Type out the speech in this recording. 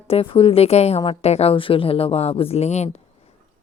তো ফুল দেখেই আমার টাকা উসুল হলো বা, বুঝলেন।